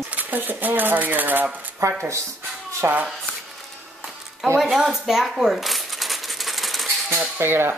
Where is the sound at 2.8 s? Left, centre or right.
Right.